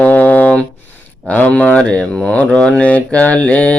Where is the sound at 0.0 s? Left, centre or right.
Left.